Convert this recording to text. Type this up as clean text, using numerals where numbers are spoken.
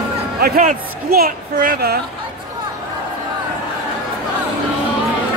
I can't squat forever.